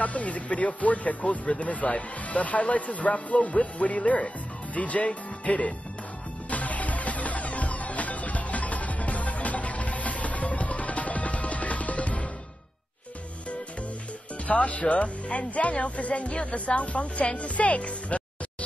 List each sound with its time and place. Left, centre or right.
0.0 s speech: left
6.5 s music: left
14.5 s speech: left